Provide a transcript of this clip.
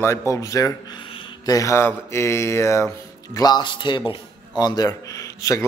Light bulbs there. They have a glass table on there. So.